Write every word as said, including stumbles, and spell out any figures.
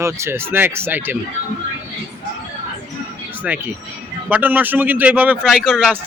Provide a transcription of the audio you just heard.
হচ্ছে snacks item, স্ন্যাকি। Button মাশরুমও কিন্তু এইভাবে ফ্রাই করে রাস্তা।